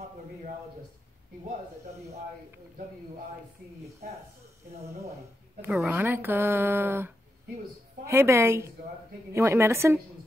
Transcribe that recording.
Popular meteorologist. He was at WICS in Illinois. Veronica. Hey, Bay. You want your medicine?